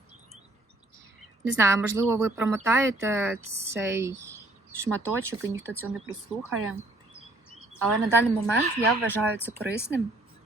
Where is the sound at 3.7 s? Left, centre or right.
Centre.